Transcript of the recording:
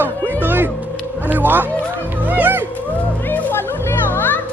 เฮ้ยเตยอะไรวะ เฮ้ยหัวรุดเลยเหรอ?